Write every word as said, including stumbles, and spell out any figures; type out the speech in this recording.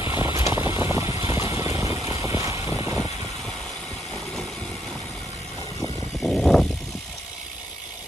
(no speech)